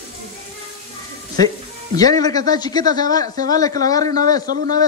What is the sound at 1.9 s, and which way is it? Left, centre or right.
A man's voice, centre.